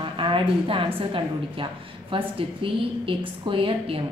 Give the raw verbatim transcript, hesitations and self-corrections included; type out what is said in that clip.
Add ചെയ്ത് answer കണ്ടുപിടിക്കുക. First three x square m.